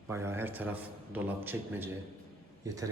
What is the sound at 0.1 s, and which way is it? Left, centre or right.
A man's voice, centre.